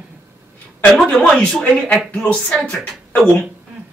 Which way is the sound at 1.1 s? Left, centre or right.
Centre.